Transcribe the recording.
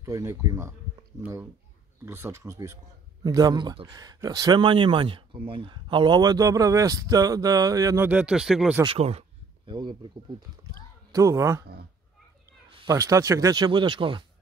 To i neko ima na glasačkom spisku. Da, sve manje i manje. Pa manje. Ali ovo je dobra vest da jedno dete stiglo za školu. Evo ga preko puta. Tu, a? Pa šta će, gde će bude škola?